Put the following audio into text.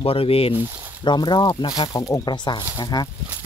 บริเวณล้อมรอบนะคะขององค์ปราสาทนะคะ